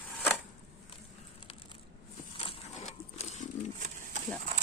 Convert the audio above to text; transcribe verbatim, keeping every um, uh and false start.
ఇట్లా.